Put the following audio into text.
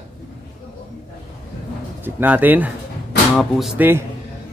Check natin mga poste.